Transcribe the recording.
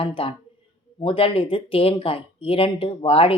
திறந்தான். முதல் இது தேங்காய், 2 வாழை.